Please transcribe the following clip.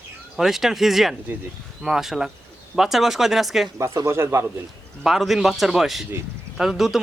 Holstein Friesian. জি জি। মাশাআল্লাহ। বাচ্চার বয়স কয়দিন আজকে? বাচ্চার বয়স আজ 12 দিন। 12 দিন বাচ্চার বয়স। জি। তাহলে দুধ।